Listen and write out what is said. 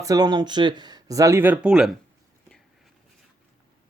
Barceloną czy za Liverpoolem.